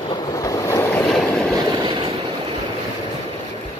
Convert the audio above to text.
(no speech)